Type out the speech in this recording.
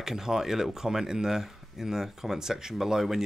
And heart your little comment in the comment section below when